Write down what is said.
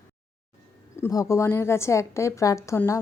ভগবানের কাছে একটাই প্রার্থনা।